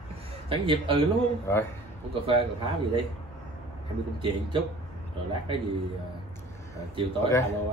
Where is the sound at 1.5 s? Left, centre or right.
Centre.